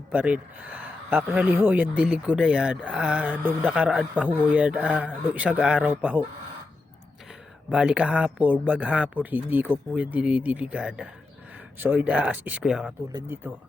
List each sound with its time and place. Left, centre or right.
0.1 s speech: centre
7.7 s speech: centre